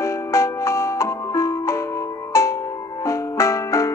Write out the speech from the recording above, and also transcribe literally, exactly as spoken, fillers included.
(no speech)